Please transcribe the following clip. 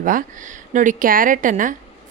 ಅಲ್ವಾ? ನೋಡಿ, ಕ್ಯಾರೆಟನ್ನು.